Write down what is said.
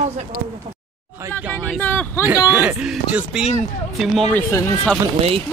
Hi guys. Hi guys. Just been to Morrisons, haven't we?